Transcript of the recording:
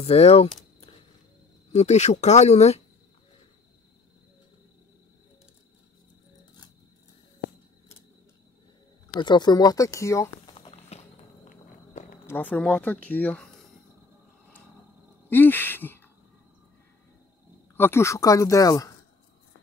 Véu. Não tem chocalho, né? Aqui ela foi morta aqui, ó. Ela foi morta aqui, ó. Ixi. Aqui o chocalho dela.